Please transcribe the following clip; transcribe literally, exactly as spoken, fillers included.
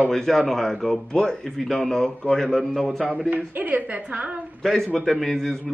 Always, y'all know how it go. But if you don't know, go ahead and let them know what time it is. It is that time. Basically, what that means is we